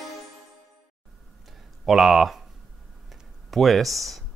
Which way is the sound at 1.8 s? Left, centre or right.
Centre.